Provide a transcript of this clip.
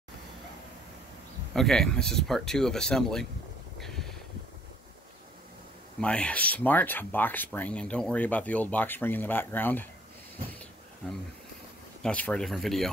Okay, this is part two of assembly. My smart box spring, and don't worry about the old box spring in the background. That's for a different video.